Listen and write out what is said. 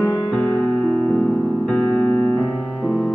(no speech)